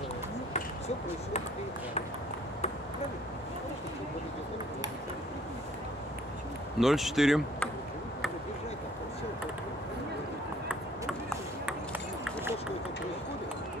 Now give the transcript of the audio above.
Все происходит перед вами. Правильно? 0-4. То, что это происходит.